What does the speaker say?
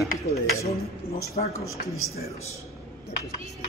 Son los tacos cristeros. Tacos cristeros.